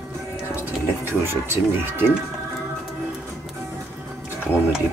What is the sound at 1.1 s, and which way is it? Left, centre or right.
Speech, right.